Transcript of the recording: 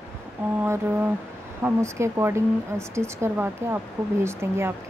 और हम उसके अकॉर्डिंग स्टिच करवा के आपको भेज देंगे आपके।